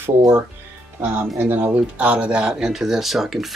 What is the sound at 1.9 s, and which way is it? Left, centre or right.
Speech, right.